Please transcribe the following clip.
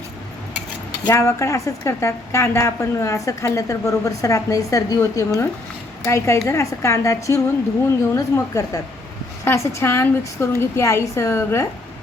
गावाकडे असंच करतात. कांदा आपण असं खाल्लं तर बरोबर राहत नाही, सर्दी होते म्हणून काही काही जण असं कांदा चिरून धुवून घेऊनच मग करतात. असं छान मिक्स करून घेते आई सगळं.